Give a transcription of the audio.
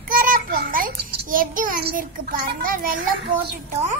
சக்கரை பொங்கல் எப்படி வந்திருக்கு பாருங்க. வெல்லம் போட்டுட்டோம்.